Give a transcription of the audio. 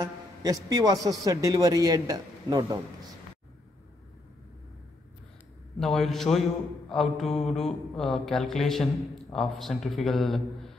SP versus delivery head. Note down this. Now I will show you how to do calculation of centrifugal.